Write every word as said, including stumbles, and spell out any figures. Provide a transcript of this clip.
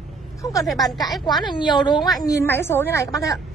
Không cần phải bàn cãi quá là nhiều đúng không ạ? Nhìn máy số như này các bác thấy ạ.